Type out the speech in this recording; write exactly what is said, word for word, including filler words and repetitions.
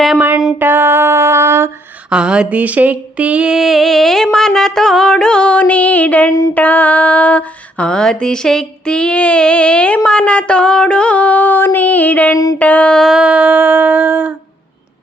మంట. ఆదిశక్తియే మన తోడు నీడంట, ఆదిశక్తియే మన తోడు నీడంట.